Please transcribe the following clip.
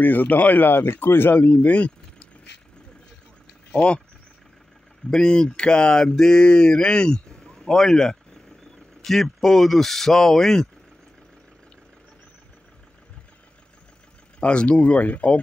Dá uma olhada, que coisa linda, hein? Ó, brincadeira, hein? Olha, que pôr do sol, hein? As nuvens, olha, ó o